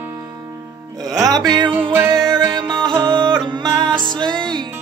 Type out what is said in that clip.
I've been wearing my heart on my sleeve.